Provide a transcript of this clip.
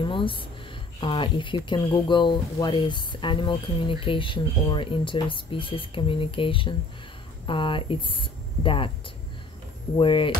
Animals. If you can Google what is animal communication or interspecies communication, it's that where